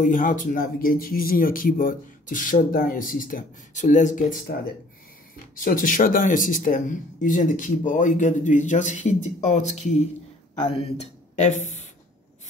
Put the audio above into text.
You how to navigate using your keyboard to shut down your system. So let's get started. So to shut down your system using the keyboard, all you got to do is just hit the Alt key and F.